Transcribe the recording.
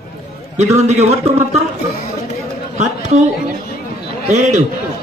ಇದರೊಂದಿಗೆ ಒಟ್ಟು ಮೊತ್ತ 10-2.